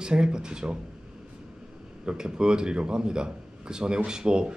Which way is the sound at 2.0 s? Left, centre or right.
Right.